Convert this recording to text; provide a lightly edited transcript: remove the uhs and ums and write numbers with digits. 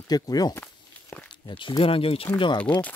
없겠고요. 주변 환경이 청정하고.